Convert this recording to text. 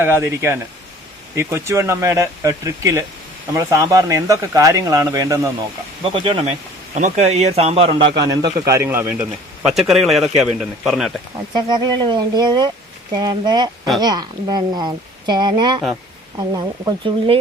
ആകാതിരിക്കാൻ ഈ കൊച്ചുവണ്ണമ്മയുടെ ട്രിക്കിൽ നമ്മൾ സാമ്പാറിന് എന്തൊക്കെ കാര്യങ്ങളാണ് വേണ്ടതെന്ന് നോക്കാം. അപ്പോൾ കൊച്ചുവണ്ണമ്മേ, നമുക്ക് ഈ സാമ്പാർ ഉണ്ടാക്കാൻ എന്തൊക്കെ കാര്യങ്ങളാണ് വേണ്ടുന്നത്? പച്ചക്കറികൾ ഏതൊക്കെയാണ് വേണ്ടുന്നത് പറഞ്ഞാട്ടെ. പച്ചക്കറികൾ വേണ്ടിയത് ചേമ്പ്, പിന്നെ ചേന, പിന്നെ കൊച്ചുള്ളി.